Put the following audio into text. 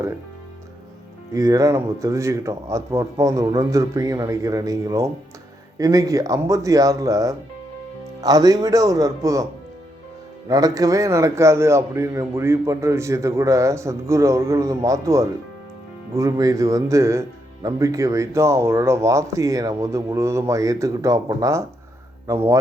இதெல்லாம் நம்ம தெரிஞ்சுக்கிட்டோம். ஆத்மார்த்தமாக வந்து உணர்ந்திருப்பீங்கன்னு நினைக்கிறேன் நீங்களும். இன்றைக்கி 56இல் அதை விட ஒரு அற்புதம், நடக்கவே நடக்காது அப்படின்னு முடிவு பண்ணுற விஷயத்த கூட சத்குரு அவர்கள் வந்து மாற்றுவார். குரு மீது வந்து நம்பிக்கை வைத்தோம், அவரோட வார்த்தையை நம்ம வந்து முழுவதுமாக ஏற்றுக்கிட்டோம் அப்படின்னா நம்ம.